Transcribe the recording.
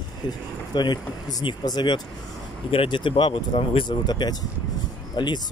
Кто-нибудь из них позовет играть дед и бабу, то там вызовут опять полицию.